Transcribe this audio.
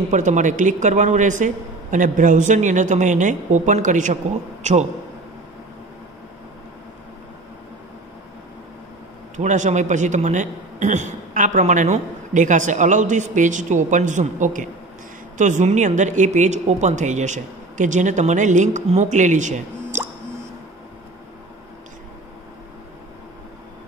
પર તમારે ક્લિક કરવાનું રહેશે અને બ્રાઉઝરની અંદર તમે એને ઓપન કરી શકો છો. થોડા સમય પછી તમને આ પ્રમાણેનું દેખાશે, allow this page to open Zoom. Okay, તો ઝૂમની અંદર એ પેજ ઓપન થઈ જશે કે જેને તમને લિંક મોકલેલી છે.